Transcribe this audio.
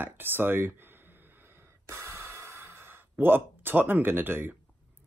So, what are Tottenham going to do?